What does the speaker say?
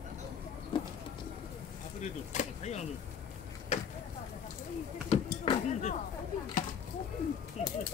Apa dia tu? Sayang tu.